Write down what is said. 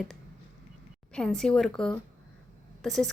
Fancy work तसेच.